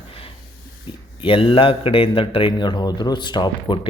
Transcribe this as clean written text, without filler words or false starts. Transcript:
ಎಲ್ಲ ಕಡೆಯಿಂದ ಟ್ರೈನ್ಗಳು ಹೋದರೂ ಸ್ಟಾಪ್ ಕೊಟ್ಟು.